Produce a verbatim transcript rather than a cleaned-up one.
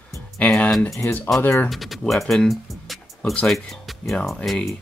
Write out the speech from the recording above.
And his other weapon looks like, you know, a